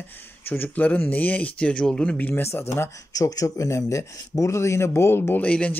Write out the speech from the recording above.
Çocukların neye ihtiyacı olduğunu bilmesi adına çok çok önemli. Burada da yine bol bol eğlence.